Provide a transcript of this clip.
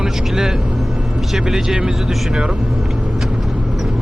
13 kile biçebileceğimizi düşünüyorum.